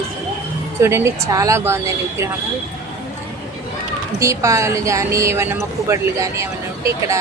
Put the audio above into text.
చూడండి, చాలా బాగుందండి విగ్రహం. దీపాలు కానీ ఏమైనా మొక్కుబడులు కానీ ఏమైనా ఉంటే ఇక్కడ.